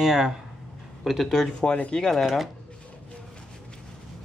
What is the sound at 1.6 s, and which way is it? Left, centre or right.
Speech, centre.